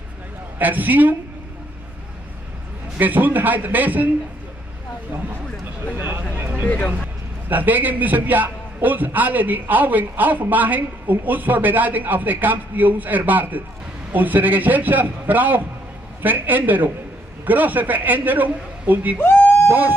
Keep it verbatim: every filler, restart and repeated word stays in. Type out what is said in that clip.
Erziehung, Gesundheitswesen. Deswegen müssen wir uns alle die Augen aufmachen und uns vorbereiten auf den Kampf, der uns erwartet. Unsere Gesellschaft braucht Veränderung, große Veränderung, und die